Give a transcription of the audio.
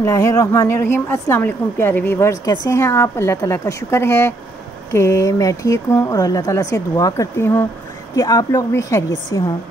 बिस्मिल्लाहिर्रहमानिर्रहीम। अस्सलाम वालेकुम प्यारे व्यूअर्स, कैसे हैं आप? अल्लाह ताला का शुक्र है कि मैं ठीक हूँ और अल्लाह ताला से दुआ करती हूँ कि आप लोग भी खैरियत से हों।